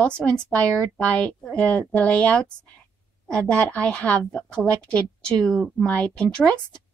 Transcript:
Also inspired by the layouts that I have collected to my Pinterest.